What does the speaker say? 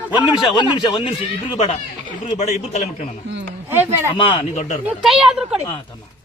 ಒಂದ್ ನಿಮಿಷ, ಒಂದ್ ನಿಮಿಷ, ಒಂದ್ ನಿಮಿಷ. ಇಬ್ರಿಗೂ ಬೇಡ, ಇಬ್ರಿಗೂ ಬೇಡ, ಇಬ್ರು ತಲೆ ಮುಟ್ಟೋಣ. ಅಮ್ಮ, ನೀ ದೊಡ್ಡರು. ಕೈ ಆದ್ರೂ ಕೊಡಿ. ಹಾ ತಮ್ಮ.